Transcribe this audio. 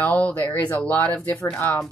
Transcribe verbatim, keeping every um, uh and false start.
There is a lot of different um,